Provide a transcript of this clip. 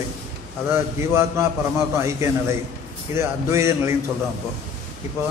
அதாவது ஜீவாத்மா பரமாத்மா ஐக்கிய நிலை, இது அத்வைத நிலைன்னு சொல்கிறோம். இப்போ.